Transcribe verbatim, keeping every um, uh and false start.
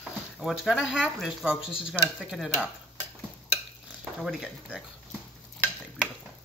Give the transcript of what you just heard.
And what's gonna happen is, folks, this is gonna thicken it up. It's already getting thick. Okay, beautiful.